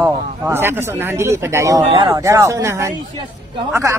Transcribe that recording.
Isa ka sa unahan dili pa dayon. Oh, daro, daro. Sa unahan. Aka.